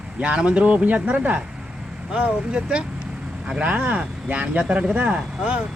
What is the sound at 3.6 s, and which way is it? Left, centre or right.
Speech, right.